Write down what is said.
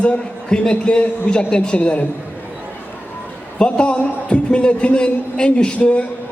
Kıymetli Bucaklı hemşerilerim. Vatan, Türk milletinin en güçlü